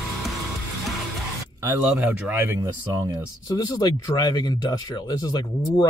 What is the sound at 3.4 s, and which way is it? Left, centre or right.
Speech, centre.